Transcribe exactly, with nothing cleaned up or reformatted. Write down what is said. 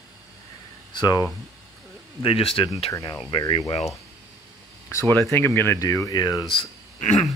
So they just didn't turn out very well. So what I think I'm gonna do is